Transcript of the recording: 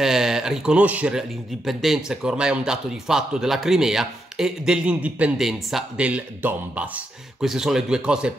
Riconoscere l'indipendenza, che ormai è un dato di fatto, della Crimea e dell'indipendenza del Donbass. Queste sono le due cose.